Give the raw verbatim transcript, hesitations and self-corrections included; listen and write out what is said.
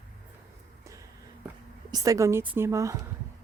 I z tego nic nie ma.